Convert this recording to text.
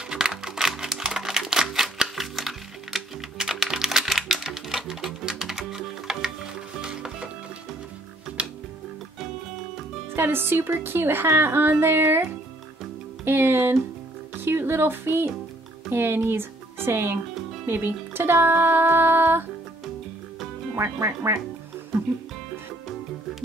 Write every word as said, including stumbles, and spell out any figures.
He's got a super cute hat on there and cute little feet, and he's saying maybe ta-da!